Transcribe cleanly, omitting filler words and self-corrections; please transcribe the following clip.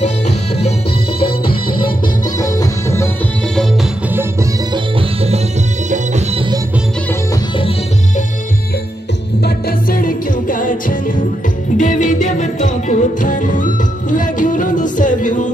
बाटा सड़क्यों का छन देवी देवताओं को थान लाग्यो रोंदो सभ्यों।